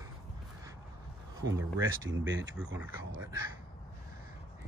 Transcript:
On the resting bench, we're going to call it.